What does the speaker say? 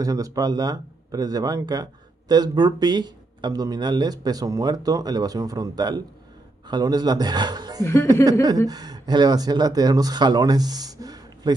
Flexión de espalda, press de banca, test burpee, abdominales, peso muerto, elevación frontal, jalones laterales, elevación lateral, unos jalones,